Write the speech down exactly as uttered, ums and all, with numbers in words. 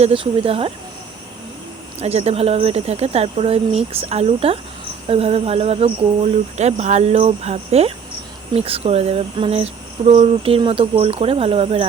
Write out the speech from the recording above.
যাতে সুবিধা হয় আর যাতে ভালোভাবে এটা থাকে। তারপরে ওই মিক্স আলুটা ওইভাবে ভালোভাবে গোল উল্টে ভালোভাবে মিক্স করে দেবে, মানে পুরো রুটির মতো গোল করে ভালোভাবে।